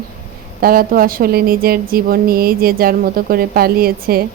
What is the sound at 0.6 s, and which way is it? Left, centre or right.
Speech, right.